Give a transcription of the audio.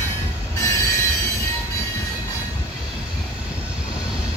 (no speech)